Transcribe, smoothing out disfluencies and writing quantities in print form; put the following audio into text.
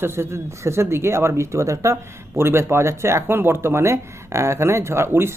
শেষের দিকে আবার বৃষ্টিপাতের একটা পরিবেশ পাওয়া যাচ্ছে। এখন বর্তমানে এখানে উড়িষ্যা।